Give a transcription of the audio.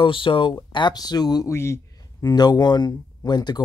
So absolutely no one went to go